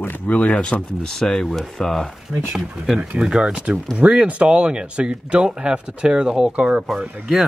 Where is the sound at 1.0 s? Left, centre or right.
Centre.